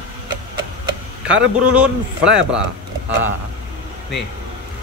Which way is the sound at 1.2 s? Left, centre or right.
Centre.